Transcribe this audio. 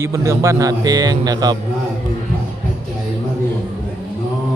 บุญเรืองบ้านหาดแพงนะครับ มาเพิ่นฝากปัจจัยมาร่วมบุญเนาะ